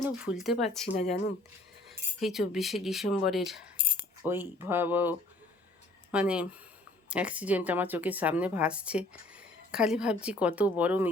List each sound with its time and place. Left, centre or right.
0.0 s speech: centre
2.2 s speech: centre
3.8 s coin: centre
4.2 s speech: centre